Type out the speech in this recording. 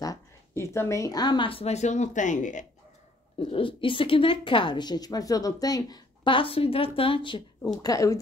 Tá? E também, ah, Márcia, mas eu não tenho. Isso aqui não é caro, gente, mas eu não tenho. Passa o hidratante. O